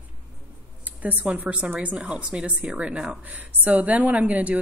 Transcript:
This one, for some reason, it helps me to see it written out. So then what I'm going to do